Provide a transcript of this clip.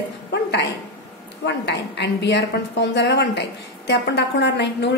One time, one time, and Br पण form झालेला one time. ते आपण दाखवणार नाही. नो.